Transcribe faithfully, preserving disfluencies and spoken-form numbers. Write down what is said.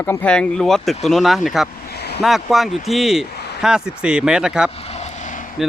กำแพงรั้วตึกตรงนู้นนะนี่ครับหน้ากว้างอยู่ที่ ห้าสิบสี่ เมตรนะครับ นี่